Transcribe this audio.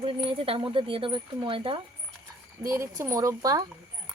নিয়েছি, তার মধ্যে দিয়ে দেবো একটু ময়দা, দিয়ে দিচ্ছি মোরব্বা।